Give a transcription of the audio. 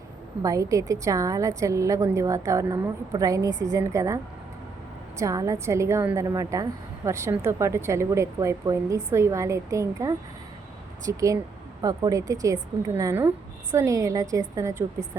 బయట అయితే చాలా చల్లగా ఉంది వాతావరణము. ఇప్పుడు రైనీ సీజన్ కదా, చాలా చలిగా ఉందన్నమాట. వర్షంతో పాటు చలి కూడా ఎక్కువైపోయింది. సో ఇవాళ అయితే ఇంకా చికెన్ పకోడీ అయితే చేసుకుంటున్నాను. సో నేను ఎలా చేస్తానో చూపిస్తాను.